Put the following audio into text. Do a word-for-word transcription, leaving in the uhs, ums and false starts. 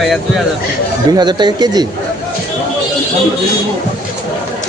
দুই হাজার টাকা কেজি।